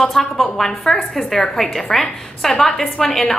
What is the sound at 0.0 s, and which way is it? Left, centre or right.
A woman's voice, centre.